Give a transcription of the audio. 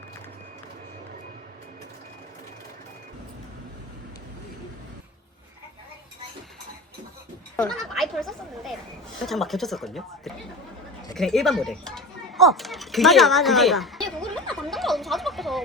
아이폰을 썼었는데 한창 막 겹쳤었거든요. 그냥 일반 모델. 어, 그게 맞아. 그게 구글은 맨날 담당자가 너무 자주 바뀌어서.